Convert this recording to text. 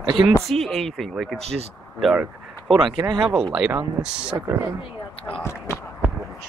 I can see anything, like it's just dark. Hold on, can I have a light on this sucker? Wouldn't.